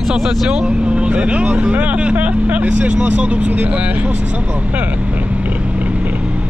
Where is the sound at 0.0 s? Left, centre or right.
Centre; by 4.2 s right.